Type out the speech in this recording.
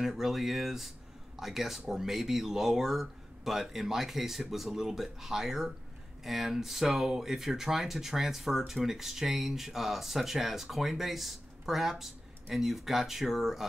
It really is, I guess, or maybe lower, but in my case it was a little bit higher. And so if you're trying to transfer to an exchange such as Coinbase, perhaps, and you've got your